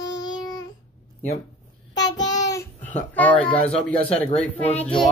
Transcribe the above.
Yep. All right, guys. I hope you guys had a great 4th of July.